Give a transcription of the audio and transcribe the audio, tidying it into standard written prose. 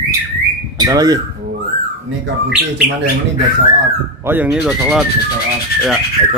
Ada lagi? Oh, ini ekor putih, cuman yang ini udah sold out. Oh, yang ini udah sold out. Udah sold out. Ya, ekor.